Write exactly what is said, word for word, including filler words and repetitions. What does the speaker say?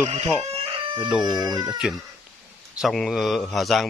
Phú Thọ. Đồ mình đã chuyển xong ở Hà Giang.